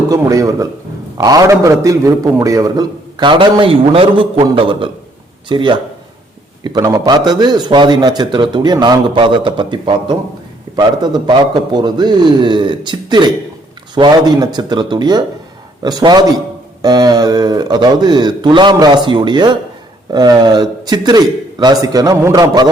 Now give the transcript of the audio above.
உடையவர்கள், ஆடம்பரத்தில் விருப்பமுடையவர்கள், கடமை உணர்வு கொண்டவர்கள். சரியா? இப்ப நம்ம பார்த்தது சுவாதி நட்சத்திரத்துடைய 4 பாதத்தை பத்தி பார்த்தோம். இப்ப அடுத்தது பார்க்க போறது சித்திரை. சுவாதி நட்சத்திரத்துடைய சுவாதி, அதாவது துலாம் ராசியுடைய சித்திரை ராசிக்கான 3ஆம் பாதம்.